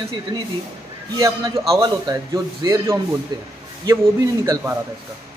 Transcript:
इतनी थी कि ये अपना जो अवल होता है, जो ज़ेर जो हम बोलते हैं, ये वो भी नहीं निकल पा रहा था इसका।